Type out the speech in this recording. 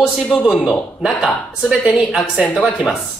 詞部分の中すべてにアクセントがきます。